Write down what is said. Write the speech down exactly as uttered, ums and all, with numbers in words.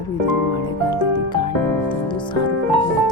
ಇದನ್ನು ಮಳೆಗಾಲದಲ್ಲಿ ಕಾಡಿನಿಂದ ತಂದು ಸಾರು ಪಲ್ಯ.